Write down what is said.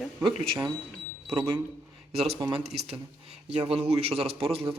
Виключаємо, пробуємо. І зараз момент істини. Я вангую, що зараз порозливаю.